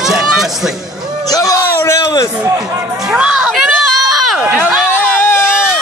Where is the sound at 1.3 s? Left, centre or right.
Left.